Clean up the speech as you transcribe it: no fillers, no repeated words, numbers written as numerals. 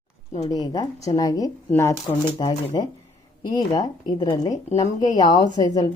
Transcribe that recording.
ನೋಡಿ, ಈಗ ಚೆನ್ನಾಗಿ ನಾದ್ಕೊಂಡಿದ್ದಾಗಿದೆ. ಈಗ ಇದರಲ್ಲಿ ನಮಗೆ ಯಾವ ಸೈಜಲ್ಲಿ